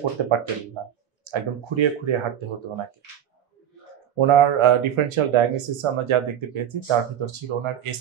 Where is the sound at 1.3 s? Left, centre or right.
Right.